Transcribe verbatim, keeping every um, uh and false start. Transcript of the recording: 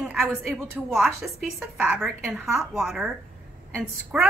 I was able to wash this piece of fabric in hot water and scrub.